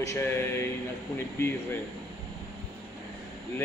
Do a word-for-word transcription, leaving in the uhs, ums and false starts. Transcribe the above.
C'è in alcune birre.